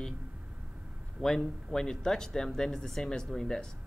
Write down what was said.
When you touch them, then it's the same as doing this.